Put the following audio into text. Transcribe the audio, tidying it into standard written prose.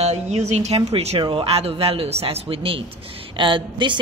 Using temperature or other values as we need. This